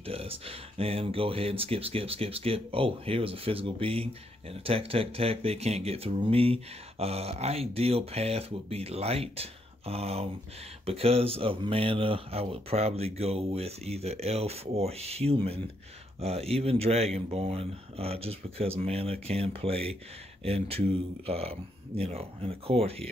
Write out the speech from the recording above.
Does. And go ahead and skip, skip, skip, skip. Oh, here is a physical being and attack, attack, attack. They can't get through me. Ideal path would be light. Because of mana, I would probably go with either elf or human, even dragonborn, just because mana can play into, in a court here.